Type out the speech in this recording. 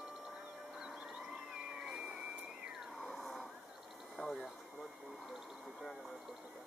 क्या हो गया? बहुत दूर से दिख रहा नहीं मेरा।